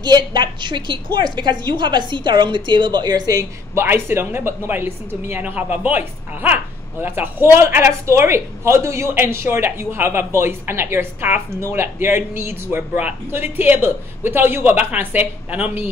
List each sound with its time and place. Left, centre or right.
0.0 s a woman's voice: right
3.7 s a woman's voice: right